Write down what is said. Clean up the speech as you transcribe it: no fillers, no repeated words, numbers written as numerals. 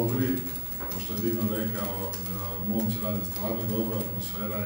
Dobri, pošto je Dino rekao da momci rade stvarno dobro, atmosfera.